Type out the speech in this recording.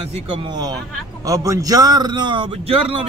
Así como, oh, buongiorno, buongiorno.